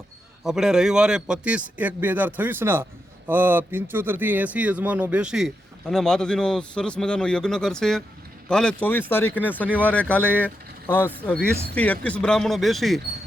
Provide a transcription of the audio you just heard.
આપણે રવિવારે 25/1/2026ના 75થી 80 યજમાનો બેસી અને માતાજીનો સરસ મજાનો યજ્ઞ કરશે. કાલે 24 તારીખને શનિવારે કાલે 20થી 21 બ્રાહ્મણો બેસી.